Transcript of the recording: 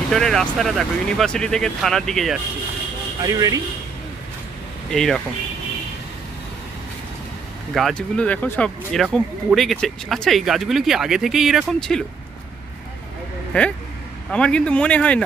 ভিতরের রাস্তাটা দেখো, ইউনিভার্সিটি থেকে থানার দিকে যাচ্ছি। Are you ready? এইরকম গাছগুলো দেখো সব এরকম পড়ে গেছে। আচ্ছা, এই গাছগুলো কি আগে থেকেই এরকম ছিল? হ্যাঁ, আমার কিন্তু মনে হয় না।